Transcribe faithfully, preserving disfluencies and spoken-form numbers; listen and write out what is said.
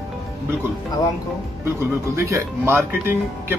बिल्कुल। आवाम को। बिल्कुल बिल्कुल। देखिए, मार्केटिंग के।